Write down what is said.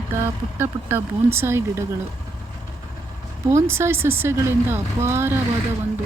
ಪುಟ್ಟ ಪುಟ್ಟ ಬೋನ್ಸಾಯಿ ಗಿಡಗಳು. ಬೋನ್ಸಾಯಿ ಸಸ್ಯಗಳಿಂದ ಅಪಾರವಾದ ಒಂದು.